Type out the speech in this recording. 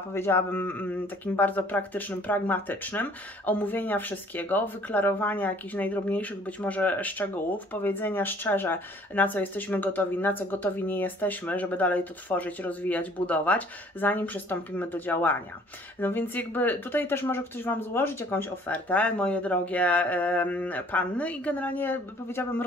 Powiedziałabym, takim bardzo praktycznym, pragmatycznym, omówienia wszystkiego, wyklarowania jakichś najdrobniejszych być może szczegółów, powiedzenia szczerze, na co jesteśmy gotowi, na co gotowi nie jesteśmy, żeby dalej to tworzyć, rozwijać, budować, zanim przystąpimy do działania. No więc jakby tutaj też może ktoś Wam złożyć jakąś ofertę, moje drogie panny, i generalnie powiedziałabym,